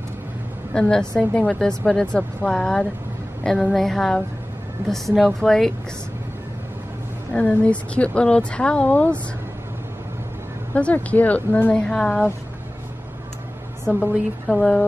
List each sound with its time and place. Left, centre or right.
0.7 s speech: centre
7.3 s speech: centre
10.7 s a woman's voice: centre
13.9 s a woman's voice: centre
14.5 s speech: centre